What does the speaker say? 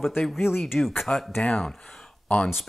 But they really do cut down on